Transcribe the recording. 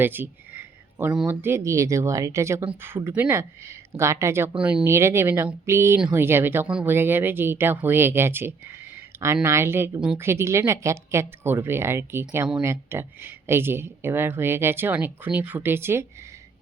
করেছি, ওর মধ্যে দিয়ে দেবো। আর এটা যখন ফুটবে না, গাটা যখন ওই নেড়ে দেবেন তখন প্লেন হয়ে যাবে, তখন বোঝা যাবে যে এটা হয়ে গেছে। আর নাহলে মুখে দিলে না ক্যাত ক্যাত করবে আর কি, কেমন একটা। এই যে এবার হয়ে গেছে, অনেকক্ষণই ফুটেছে।